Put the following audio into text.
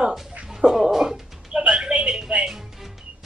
Oh. Coba kita ini.